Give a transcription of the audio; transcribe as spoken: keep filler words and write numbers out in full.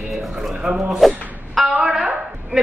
Eh, acá lo dejamos. Ahora me